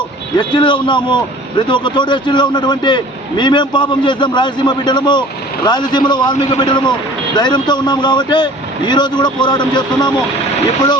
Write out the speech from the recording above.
ఎస్టీలుగా ఉన్నాము. ప్రతి ఒక్క చోట ఎస్టీలుగా ఉన్నటువంటి మేమేం పాపం చేసాం? రాయలసీమ బిడ్డలము, రాయలసీమలో వాల్మీకి బిడ్డలము ధైర్యంతో ఉన్నాము కాబట్టి ఈ రోజు కూడా పోరాటం చేస్తున్నాము. ఇప్పుడు.